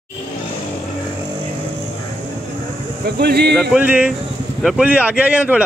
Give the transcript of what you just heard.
रकुल जी, रकुल जी, रकुल जी आगे आइए ना थोड़ा।